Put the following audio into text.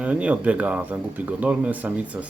Nie odbiega ten gupik od normy, samice.